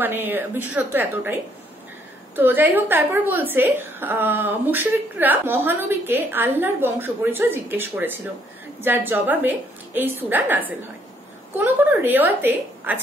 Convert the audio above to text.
মানে বিশেষত্ব এতটাই। তো যাই হোক, তারপর বলছে মুশরিকরা মহানবীকে আল্লাহর বংশ পরিচয় জিজ্ঞেস করেছিল, যার জবাবে এই সূরা নাযিল হয়। কোন কোন রেওয়াতে আছে।